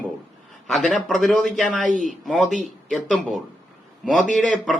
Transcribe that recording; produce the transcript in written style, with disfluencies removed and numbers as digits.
അതിനെ പ്രതിരോധിക്കാനായി മോദി എത്തുമ്പോൾ മോദിയുടെ